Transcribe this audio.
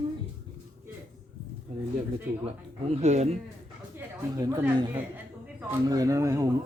อะไรเรียกไม่ถูกละหงเหิน หงเหินก็มีนะครับ หงเหินนะไม่หง